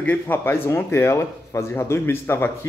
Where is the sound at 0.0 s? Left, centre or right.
Left.